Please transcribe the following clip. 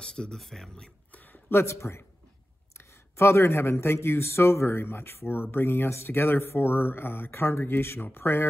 Of the family. Let's pray. Father in heaven, thank you so very much for bringing us together for congregational prayer.